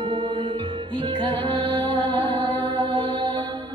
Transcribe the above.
Ikaw.